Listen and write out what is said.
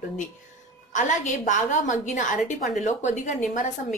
ఉంటుంది. అలాగే బాగా మగ్గిన అరటి పండులో కొద్దిగా నిమ్మరసం.